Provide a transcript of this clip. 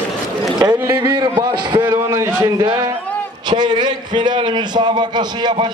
51 baş pehlivanın içinde çeyrek final müsabakası yapacak.